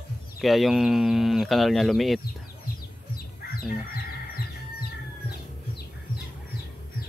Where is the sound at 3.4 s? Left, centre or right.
Left.